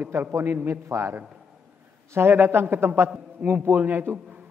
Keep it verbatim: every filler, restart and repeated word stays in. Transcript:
Diteleponin Mitfar. Saya datang ke tempat ngumpulnya itu.